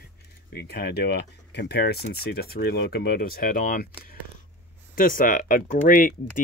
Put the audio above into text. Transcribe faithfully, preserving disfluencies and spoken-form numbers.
We can kind of do a comparison, see the three locomotives head on. Just a, a great